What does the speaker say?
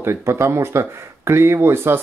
Потому что клеевой состав.